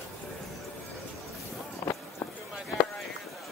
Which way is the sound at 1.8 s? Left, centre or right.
Left.